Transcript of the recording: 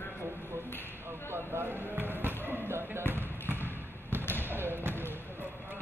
Phỏng vấn ở toàn đại.